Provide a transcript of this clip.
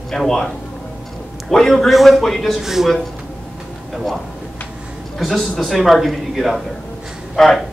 And why. What you agree with, what you disagree with, and why. Because this is the same argument you get out there. All right.